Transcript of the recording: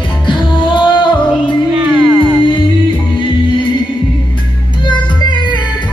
Call me.